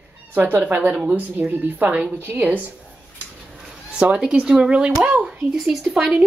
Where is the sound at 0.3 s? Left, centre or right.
Right.